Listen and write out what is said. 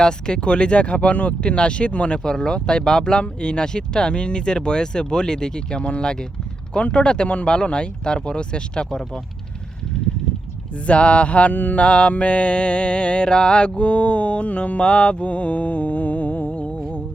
আজকে কলিজা খাপানো একটি নাশিদ মনে পড়লো, তাই ভাবলাম এই নাশিদটা আমি নিজের বয়সে বলি, দেখি কেমন লাগে। কণ্ঠটা তেমন ভালো নাই, তারপরও চেষ্টা করব। জাহান্নামের আগুন মাবুদ।